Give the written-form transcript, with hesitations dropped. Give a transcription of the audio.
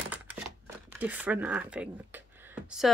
different, I think. So